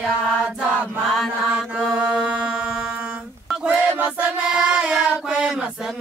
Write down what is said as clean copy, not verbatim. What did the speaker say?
Ya zamanako. Kwe maseme ya kwe maseme.